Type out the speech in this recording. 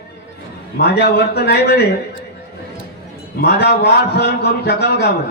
माझ्यावर तर नाही म्हणे, माझा वार सहन करू शकाल का म्हणे.